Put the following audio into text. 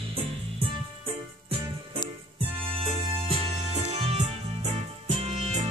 (no speech)